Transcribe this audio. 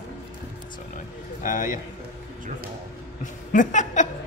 That's so annoying. Yeah. It's your fault.